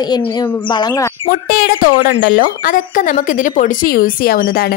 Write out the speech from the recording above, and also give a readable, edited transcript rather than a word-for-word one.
വളങ്ങളാണ്. മുട്ടയുടെ തോടുണ്ടല്ലോ, അതൊക്കെ നമുക്കിതിൽ പൊടിച്ച് യൂസ് ചെയ്യാവുന്നതാണ്.